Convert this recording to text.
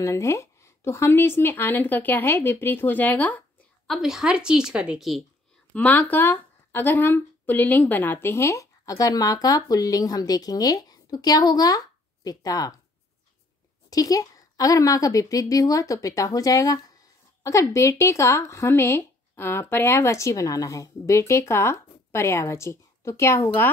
आनंद है, तो हमने इसमें आनंद का क्या है, विपरीत हो जाएगा। अब हर चीज का देखिए, माँ का अगर हम पुल्लिंग बनाते हैं, अगर माँ का पुल्लिंग हम देखेंगे तो क्या होगा, पिता। ठीक है, अगर माँ का विपरीत भी हुआ तो पिता हो जाएगा। अगर बेटे का हमें पर्यायवाची बनाना है, बेटे का पर्यायवाची, तो क्या होगा?